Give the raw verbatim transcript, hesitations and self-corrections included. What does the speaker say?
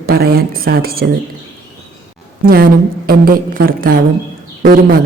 പറയാൻ സാധിച്ചത്. ഞാനും എന്റെ ഭർത്താവും ഒരു മകനും.